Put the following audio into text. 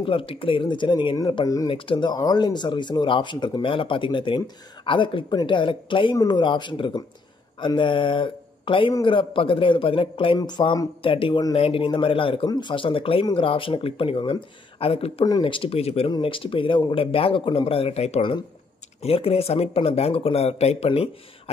Colour டிக்கில் இருந்துச்சுன்னா நீங்கள் என்ன பண்ணணும், நெக்ஸ்ட் வந்து ஆன்லைன் சர்வீஸ்னு ஒரு ஆப்ஷன் இருக்கும். மேலே பார்த்தீங்கன்னா தெரியும். அதை கிளிக் பண்ணிவிட்டு அதில் கிளைம்னு ஒரு ஆப்ஷன் இருக்கும். அந்த கிளைமுங்கிற பக்கத்துலேயே வந்து பார்த்தீங்கன்னா கிளைம் ஃபார்ம் 3119 இந்த மாதிரிலாம் இருக்கும். ஃபஸ்ட் அந்த கிளைமுங்கிற ஆப்ஷனை கிளிக் பண்ணிக்கோங்க. அதை கிளிக் பண்ணி நெக்ஸ்ட் பேஜ் போயிடும். நெக்ஸ்ட் பேஜில் உங்களுடைய பேங்க் அக்கௌண்ட் நம்பரை அதில் டைப் பண்ணணும். ஏற்கனவே சப்மிட் பண்ண பேங்க் அக்கௌண்ட் type பண்ணி.